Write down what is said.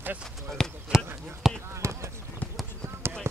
Yes.